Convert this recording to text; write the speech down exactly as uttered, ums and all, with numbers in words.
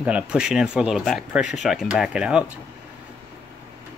I'm gonna push it in for a little back pressure so I can back it out.